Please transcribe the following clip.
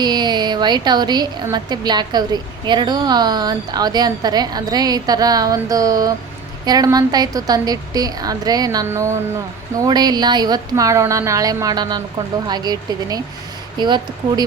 White ಅವ್ರಿ ಮತ್ತು black ಅವ್ರಿ ಎರಡು ಅಂತ ಅದೇ ಅಂತಾರೆ. ಆದರೆ ಈ ಥರ ಒಂದು 2 ಮಂತ್ ಆಯಿತು ತಂದಿಟ್ಟು. ಆದರೆ ನಾನು ನೋಡೇ ಇಲ್ಲ. ಇವತ್ತು ಮಾಡೋಣ, ನಾಳೆ ಮಾಡೋಣ ಅಂದ್ಕೊಂಡು ಹಾಗೆ ಇಟ್ಟಿದ್ದೀನಿ. ಇವತ್ತು ಕೂಡಿ.